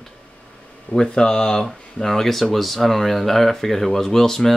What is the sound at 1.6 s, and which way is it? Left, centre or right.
Speech, centre.